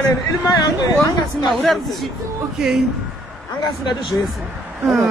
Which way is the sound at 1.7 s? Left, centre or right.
Centre.